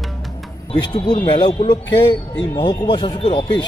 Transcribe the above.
বিষ্ণুপুর মেলা উপলক্ষে এই মহকুমা শাসকের অফিস।